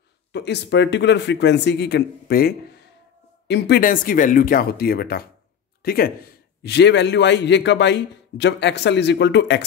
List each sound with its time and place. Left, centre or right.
0.3 s a man's voice: left